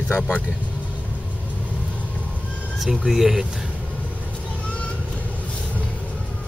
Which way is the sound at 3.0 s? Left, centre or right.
Centre.